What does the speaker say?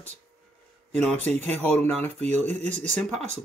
You know what I'm saying? You can't hold them down the field. It's impossible.